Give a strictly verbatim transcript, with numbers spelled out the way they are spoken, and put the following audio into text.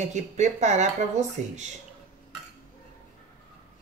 Aqui preparar pra vocês.